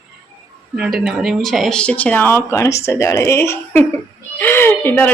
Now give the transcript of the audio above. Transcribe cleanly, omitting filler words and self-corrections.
ನೋಡ್ರಿ, ನಮ್ಮ ನಿಮಿಷ ಎಷ್ಟು ಚೆನ್ನಾಗಿ ಕಾಣಿಸ್ತಿದ್ದಾಳೆ. ಇನ್ನ.